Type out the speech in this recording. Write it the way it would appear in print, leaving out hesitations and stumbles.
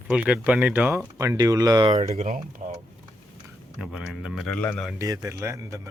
Full cut பண்ணிட்டோம். வண்டி உள்ளே எடுக்கிறோம். இங்கே பாருங்கள், இந்த மிரரில் அந்த வண்டியே தெரில. இந்த.